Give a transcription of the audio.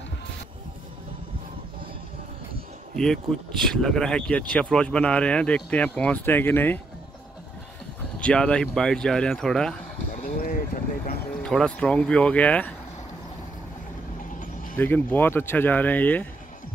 ये कुछ लग रहा है कि अच्छी अप्रोच बना रहे हैं, देखते हैं पहुंचते हैं कि नहीं। ज़्यादा ही बाइट जा रहे हैं, थोड़ा थोड़ा स्ट्रॉन्ग भी हो गया है, लेकिन बहुत अच्छा जा रहे हैं ये।